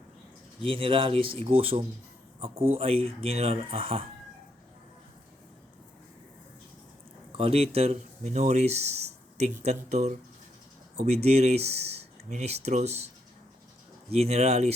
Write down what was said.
Generalis ego sum, ako ay general, aha. Qualiter minores tincantur obedires ministros generalis.